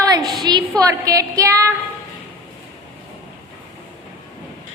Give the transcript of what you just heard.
C for cat ક્યાં?